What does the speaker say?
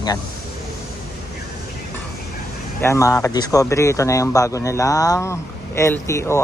Yan. Yan mga ka-discovery, ito na yung bago nilang LTO.